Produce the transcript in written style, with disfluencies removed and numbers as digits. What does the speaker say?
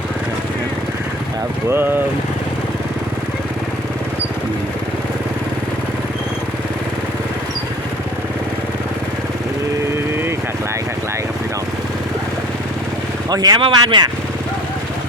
ครับผม เอ้ย คักหลาย คักหลายครับพี่น้อง เอาแหมาหว่านแม่